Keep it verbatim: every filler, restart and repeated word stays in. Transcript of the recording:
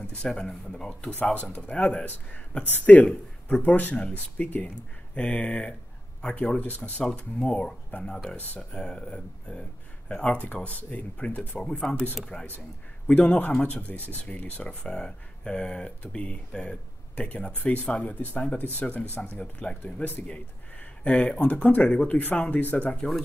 Seventy-seven and about two thousand of the others. But still, proportionally speaking, uh, archaeologists consult more than others uh, uh, uh, articles in printed form. We found this surprising. We don't know how much of this is really sort of uh, uh, to be uh, taken at face value at this time, but it's certainly something that we'd like to investigate. Uh, on the contrary, what we found is that archaeologists